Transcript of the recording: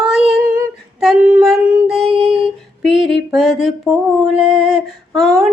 ஆயன் தன் மந்தையை பிரிப்பது போல.